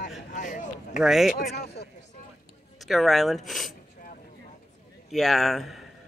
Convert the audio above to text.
Right? Let's go, Ryland. Yeah.